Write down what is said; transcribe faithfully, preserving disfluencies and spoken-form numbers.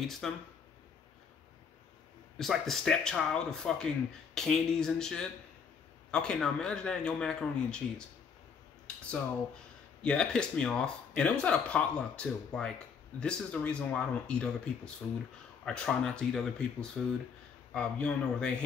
Hates them. It's like the stepchild of fucking candies and shit. Okay, now imagine that in your macaroni and cheese. So, yeah, that pissed me off. And it was at a potluck, too. Like, this is the reason why I don't eat other people's food. I try not to eat other people's food. Um, you don't know where they